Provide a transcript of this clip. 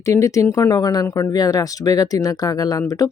ತಿಂಡಿ ತಿನ್ಕೊಂಡು ಹೋಗೋಣ ಅಂದ್ಕೊಂಡ್ವಿ, ಆದರೆ ಅಷ್ಟು ಬೇಗ ತಿನ್ನೋಕ್ಕಾಗಲ್ಲ ಅಂದ್ಬಿಟ್ಟು.